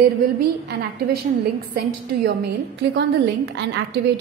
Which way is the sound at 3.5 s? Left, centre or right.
Right.